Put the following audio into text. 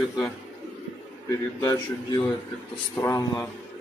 Это передачу делает как-то странно.